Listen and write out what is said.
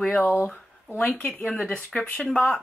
We'll link it in the description box.